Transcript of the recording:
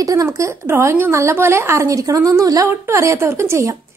നമുക്ക് ഡ്രോയിങ് നല്ലപോലെ അറിഞ്ഞിരിക്കണമെന്നൊന്നുമില്ല, ഒട്ടും അറിയാത്തവർക്കും ചെയ്യാം.